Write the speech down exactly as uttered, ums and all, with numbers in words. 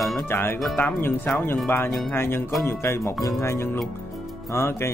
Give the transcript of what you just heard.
Nó chạy có tám nhân, sáu nhân, ba nhân, hai nhân, có nhiều cây một nhân, hai nhân luôn. Đó, cây.